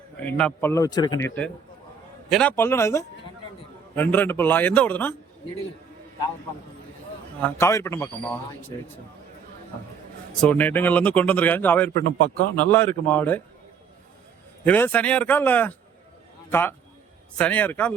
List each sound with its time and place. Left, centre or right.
0.2 s a man's voice: centre
2.3 s a man's voice: centre
7.4 s a man's voice: centre
10.4 s a man's voice: centre
14.6 s a man's voice: centre